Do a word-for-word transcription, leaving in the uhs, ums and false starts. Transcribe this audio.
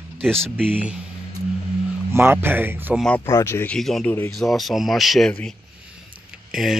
This will be my pay for my project. He gonna do the exhaust on my Chevy. And